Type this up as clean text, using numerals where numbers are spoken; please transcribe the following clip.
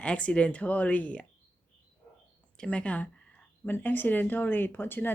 Accidentally อะใช่ไหมคะ มัน accidentally เพราะฉะนั้น